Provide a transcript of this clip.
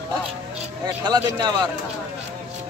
ঠেলা দেন না আবার।